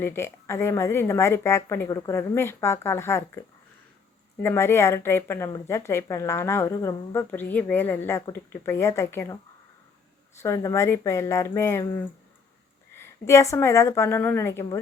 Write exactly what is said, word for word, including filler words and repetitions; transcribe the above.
சொல்லிட்டேன். அதே மாதிரி இந்த மாதிரி பேக் பண்ணி கொடுக்குறதுமே பார்க்க அழகாக இருக்குது. இந்த மாதிரி யாரும் ட்ரை பண்ண முடிஞ்சால் ட்ரை பண்ணலாம். ஆனால் ஒரு ரொம்ப பெரிய வேலை இல்லை, குட்டி குட்டி பையாக தைக்கணும். ஸோ இந்த மாதிரி இப்போ எல்லாருமே வித்தியாசமாக ஏதாவது பண்ணணும்னு நினைக்கும்போது.